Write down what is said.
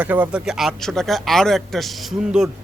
দেখাবো আপনাকে 800 টাকায় আরও একটা সুন্দর।